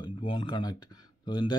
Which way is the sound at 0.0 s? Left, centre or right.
Centre.